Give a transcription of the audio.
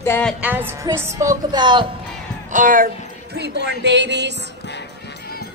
That as Chris spoke about our preborn babies,